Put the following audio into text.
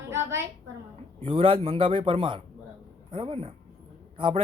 મંગાભાઈ પરમાર. યુવરાજ મંગાભાઈ પરમાર, બરાબર ને? આપણે.